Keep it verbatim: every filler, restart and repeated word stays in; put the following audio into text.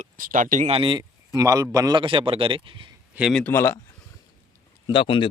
Starting आणि माल बनला कशा प्रकारे हे मी तुम्हाला दाखवून देतो.